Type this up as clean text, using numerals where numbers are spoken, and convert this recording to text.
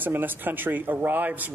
In this country arrives.